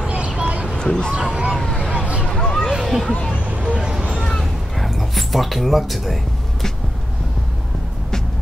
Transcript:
Please. I have no fucking luck today.